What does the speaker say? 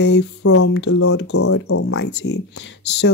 From the Lord God Almighty. So.